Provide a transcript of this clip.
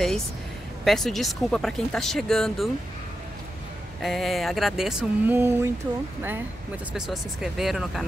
Peço desculpa para quem tá chegando. Agradeço muito, né? Muitas pessoas se inscreveram no canal.